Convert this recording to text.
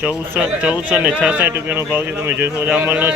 1466 રૂપિયાનો ભાવ છે. તમે જોઈ શકો છો આ માલનો.